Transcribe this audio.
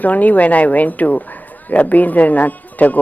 Only when I went to Rabindranath Tagore.